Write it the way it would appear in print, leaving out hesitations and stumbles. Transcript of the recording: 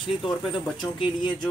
तौर पे तो बच्चों के लिए जो।